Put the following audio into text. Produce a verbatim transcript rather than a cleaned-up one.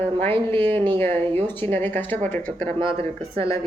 மைண்ட்லேயே நீங்கள் யோசிச்சு நிறைய கஷ்டப்பட்டுட்டு இருக்கிற மாதிரி இருக்குது. சில.